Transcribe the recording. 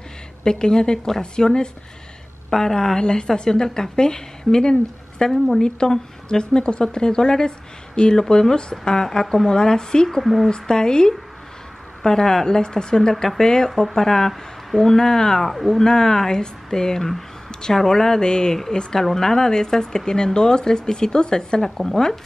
Pequeñas decoraciones para la estación del café. Miren, está bien bonito. Esto me costó $3 y lo podemos acomodar así como está ahí para la estación del café o para una charola de escalonada de esas que tienen 2, 3 pisitos, así se la acomodan.